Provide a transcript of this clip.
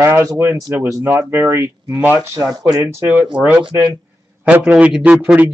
Razwins, and it was not very much that I put into it. We're opening, hoping we can do pretty